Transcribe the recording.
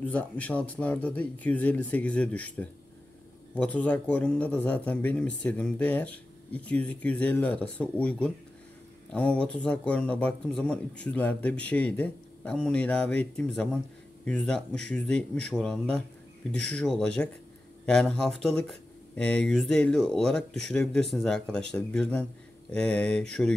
166'larda da 258'e düştü. Vatoz akvaryumunda da zaten benim istediğim değer 200-250 arası uygun. Ama vatoz akvaryumuna baktığım zaman 300'lerde bir şeydi. Ben bunu ilave ettiğim zaman %60 %70 oranında bir düşüş olacak. Yani haftalık %50 olarak düşürebilirsiniz arkadaşlar. Birden şöyle.